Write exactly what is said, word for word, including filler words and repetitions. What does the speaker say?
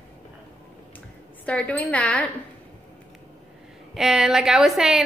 Start doing that. And like I was saying,